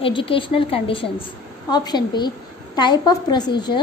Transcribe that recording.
Educational conditions. Option B, type of procedure.